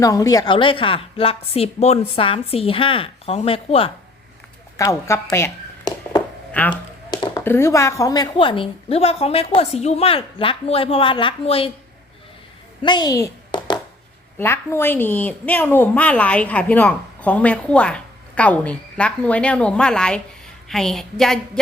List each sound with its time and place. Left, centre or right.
0.0 s speech: centre
4.8 s speech: centre
12.8 s a sound: centre
14.3 s a woman's voice: centre